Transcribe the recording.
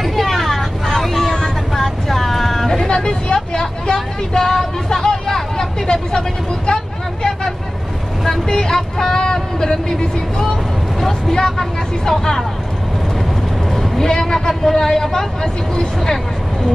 Iya, oh iya mantan pacar. Jadi nanti siap ya, yang tidak bisa, oh ya, yang tidak bisa menyebutkan nanti akan berhenti di situ, terus dia akan ngasih soal. Dia yang akan mulai apa? Ngasih kuis.